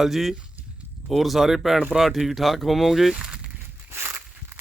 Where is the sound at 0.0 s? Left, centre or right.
Centre.